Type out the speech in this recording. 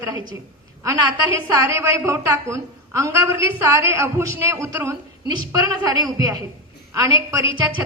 राहायचे. आणि आता हे सारे वैभव टाकून, अंगावरली सारे आभूषणे उतरून निष्पर्ण झाडे उभी आहेत. अनेक परीच्या.